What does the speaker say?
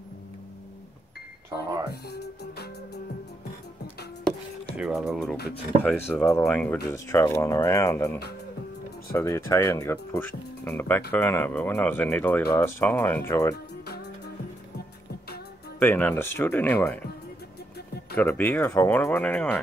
Thai. A few other little bits and pieces of other languages travelling around, and so the Italian got pushed on the back burner. But when I was in Italy last time, I enjoyed being understood anyway. Got a beer if I wanted one anyway.